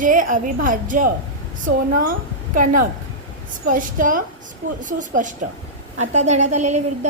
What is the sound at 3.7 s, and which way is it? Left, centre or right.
A woman's voice, right.